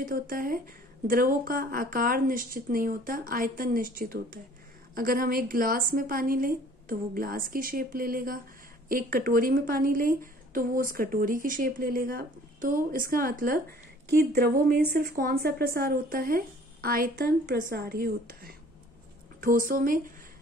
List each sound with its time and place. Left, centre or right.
0.0 s speech: right